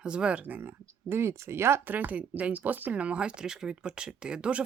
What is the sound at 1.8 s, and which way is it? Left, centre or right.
Speech, right.